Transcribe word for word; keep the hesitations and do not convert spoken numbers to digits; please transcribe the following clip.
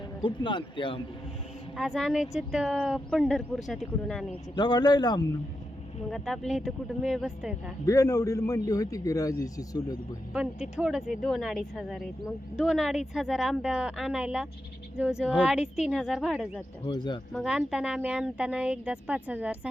कुठं आणते आंब? आज आणायचे तर पंढरपूरच्या तिकडून आणायचे. लगा लय लांब ना. मग आता आपल्या इथं कुठं मेळ बसतोय का? बेनवडील म्हणली होती की राजेची चुलत बहीण. पण ते थोडंच आहे, दोन अडीच हजार आहेत. मग दोन अडीच हजार आंब्या आणायला जवळजवळ हो. अडीच तीन हजार भाडं जातं. हो जात. मग आणताना आम्ही आणताना एकदाच पाच हजार.